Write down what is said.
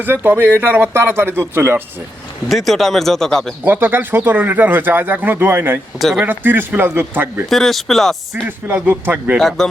তবে এটার আবার তাড়াতাড়ি দুধ চলে আসছে। দ্বিতীয় টাইমের যত কাপে। গতকাল 17 লিটার হয়েছে, আজ এখনো দোয়াই নাই। তবে এটা 30 প্লাস দুধ থাকবে। 30 প্লাস। 30 প্লাস দুধ থাকবে এটা। একদম।